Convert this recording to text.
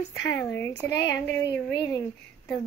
Tyler, and today I'm going to be reading the